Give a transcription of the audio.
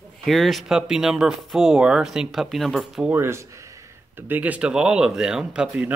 Here's puppy number 4. I think puppy number 4 is the biggest of all of them. Puppy